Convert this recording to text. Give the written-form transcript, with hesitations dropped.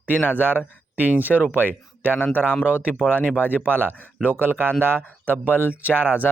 3300 रुपये. त्यानंतर अमरावती फळ आणि भाजीपाला लोकल कांदा तब्बल 4000.